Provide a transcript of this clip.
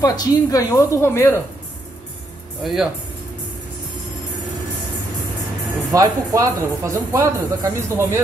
Patinho ganhou do Romero. Aí, ó. Vai pro quadro, vou fazer um quadro da camisa do Romero.